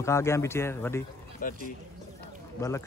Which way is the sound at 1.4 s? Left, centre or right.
Left.